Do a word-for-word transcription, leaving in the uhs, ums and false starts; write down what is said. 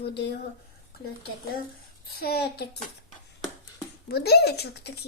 Буду його крутити. Ну, це такий будиночок такий.